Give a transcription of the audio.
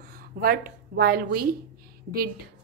What while we did.